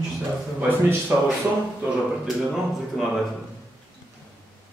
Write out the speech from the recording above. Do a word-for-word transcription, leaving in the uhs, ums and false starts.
Восьмичасовой сон тоже определено законодателем.